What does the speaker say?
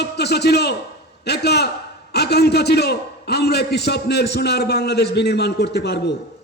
প্রত্যাশা ছিল, একটা আকাঙ্ক্ষা ছিল, আমরা একটি স্বপ্নের সোনার বাংলাদেশ বিনির্মাণ করতে পারবো।